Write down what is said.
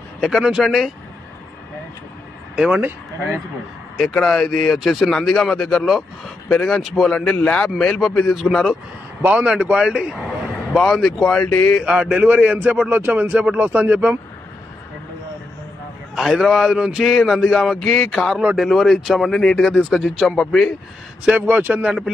ఎక్కడి నుంచి అండి? ఏమండి, ఇక్కడ ఇది వచ్చేసి నందిగామ దగ్గరలో పెనుగంచిప్రోలండి. ల్యాబ్ మెయిల్ పప్పి తీసుకున్నారు. బాగుందండి క్వాలిటీ, బాగుంది క్వాలిటీ. డెలివరీ ఎంతసేపట్లో వచ్చాం, ఎంతసేపట్లో వస్తామని చెప్పాం? హైదరాబాద్ నుంచి నందిగామకి కారులో డెలివరీ ఇచ్చామండి. నీట్గా తీసుకొచ్చి ఇచ్చాం. పప్పి సేఫ్గా వచ్చిందండి.